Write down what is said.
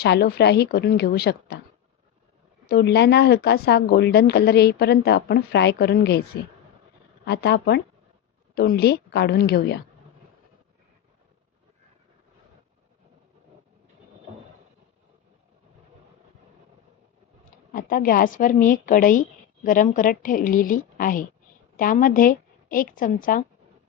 Shallow फ्रायही करून घेऊ शकता. तोंडल्यांना हलकासा गोल्डन कलर येईपर्यंत आपण फ्राय करून घ्यायचे. आता आपण तोंडली काढून घेऊया. आता गॅसवर मी एक कढई गरम करत ठेवलेली आहे. त्यामध्ये 1 चमचा.